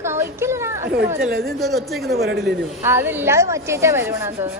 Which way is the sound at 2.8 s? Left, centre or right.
Centre.